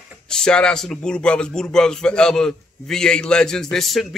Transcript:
Shout out to the Buddha Brothers, Buddha Brothers Forever, VA Legends. There shouldn't be.